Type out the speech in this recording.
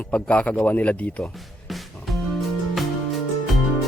Pagkakagawa nila dito.